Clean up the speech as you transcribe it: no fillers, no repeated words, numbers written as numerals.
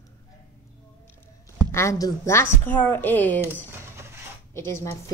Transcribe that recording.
And the last car is, it is my